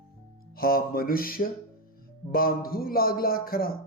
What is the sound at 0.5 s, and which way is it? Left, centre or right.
Speech, left.